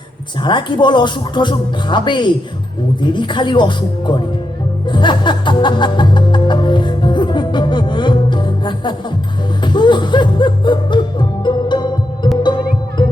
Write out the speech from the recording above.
যারা কি বল অসুখ টসুখ ভাবে ওদেরই খালি অসুখ করে।